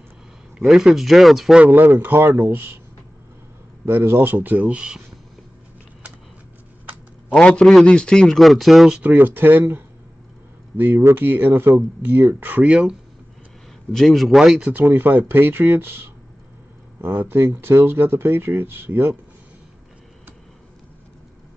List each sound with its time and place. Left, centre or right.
0.7 s speech: centre
1.6 s speech: right
3.8 s speech: right; by 5.0 s centre
7.3 s a man's voice: centre
9.0 s speech: right
10.9 s speech: right
12.6 s speech: centre
13.9 s speech: centre
14.6 s speech: right